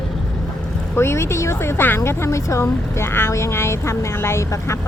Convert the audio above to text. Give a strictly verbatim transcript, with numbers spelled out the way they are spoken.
คุยวิทยุสื่อสารกับท่านผู้ชม จะเอายังไงทำอะไรประคับ